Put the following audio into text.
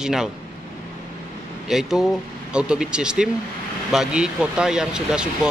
Original, yaitu Autobid System bagi kota yang sudah support.